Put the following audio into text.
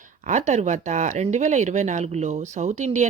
ఆ తరువాత 2024లో south Indian.